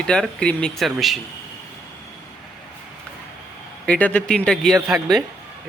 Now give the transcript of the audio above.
Litre cream mixture machine. এটাতে তিনটা gear থাকবে।